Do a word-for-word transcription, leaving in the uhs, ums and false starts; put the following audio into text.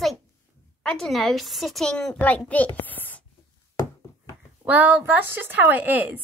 Like, I don't know, sitting like this. Well, that's just how it is.